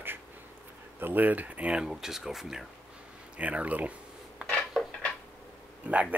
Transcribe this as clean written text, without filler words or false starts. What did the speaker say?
The lid, and we'll just go from there. And our little magnet.